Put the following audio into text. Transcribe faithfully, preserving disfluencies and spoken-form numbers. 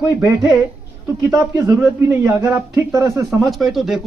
कोई बैठे तो किताब की जरूरत भी नहीं है, अगर आप ठीक तरह से समझ पाए तो देखो।